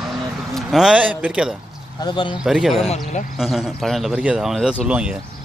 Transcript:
பறிக்காத. அதை பாருங்க. பறிக்காத. பழம் இல்லை, பறிக்காத. அவன் ஏதாவது சொல்லுவாங்க.